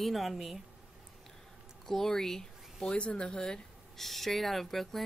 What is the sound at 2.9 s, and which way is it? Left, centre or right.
Speech, left.